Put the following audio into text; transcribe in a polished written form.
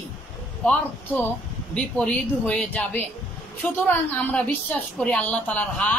অর্থ বিপরীত হয়ে যাবে। সুতরাং আমরা বিশ্বাস করি আল্লাহ তাআলার হাত।